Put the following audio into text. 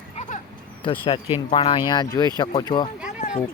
તો સચિન પણ અહીંયા જોઈ શકો છો.